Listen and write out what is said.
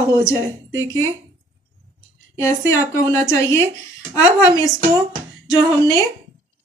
हो जाए। देखें ऐसे आपका होना चाहिए। अब हम इसको जो हमने